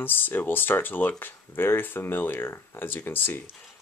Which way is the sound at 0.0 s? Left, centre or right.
Left.